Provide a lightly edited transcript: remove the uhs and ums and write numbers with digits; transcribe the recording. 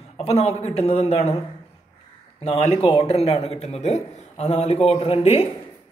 അപ്പോൾ നമുക്ക് കിട്ടുന്നത് എന്താണ്? നാല് ക്വാഡ്രന്റ് ആണ് കിട്ടുന്നത്. ആ നാല് ക്വാഡ്രന്റ്.